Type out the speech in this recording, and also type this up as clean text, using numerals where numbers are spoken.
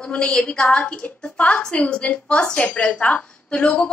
उन्होंने ये भी कहा कि इत्तेफाक से उस दिन 1 अप्रैल था, तो लोगों को।